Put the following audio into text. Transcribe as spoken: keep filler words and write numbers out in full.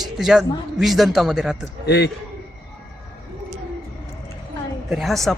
त्याच्या विषदंतामध्ये राहतं. तर ह्या साप.